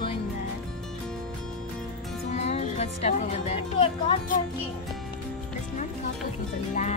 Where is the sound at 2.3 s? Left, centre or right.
Left.